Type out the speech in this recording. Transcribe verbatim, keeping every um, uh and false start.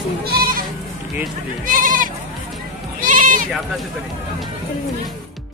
खींच लिए।